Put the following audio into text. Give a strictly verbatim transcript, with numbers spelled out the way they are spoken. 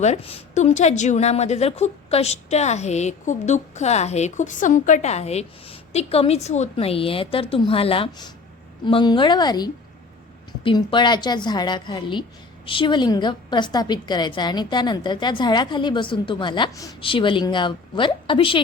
तुमच्या जीवनामध्ये जर खूप कष्ट आहे, खूप दुःख आहे, खूप संकट आहे, ते कमीच होत नाही आहे, तर तुम्हाला मंगळवारी पिंपळाच्या झाडाखाली शिवलिंग प्रस्थापित करायचं आहे आणि त्यानंतर त्या झाडाखाली बसून तुम्हाला शिवलिंगावर अभिषेक.